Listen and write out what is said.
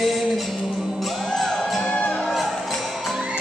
Anymore.